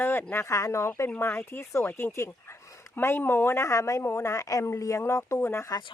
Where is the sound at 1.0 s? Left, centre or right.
Left.